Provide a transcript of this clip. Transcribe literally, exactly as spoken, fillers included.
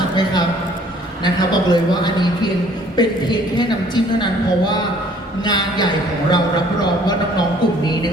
ไหมครับ นะครับบอกเลยว่าอันนี้เพียงเป็นเพียงแค่น้ำจิ้มเท่านั้น เพราะว่างานใหญ่ของเรารับรองว่าน้องๆกลุ่มนี้